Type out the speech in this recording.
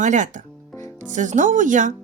Малята, це знову я,